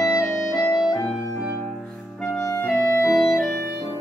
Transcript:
(no speech)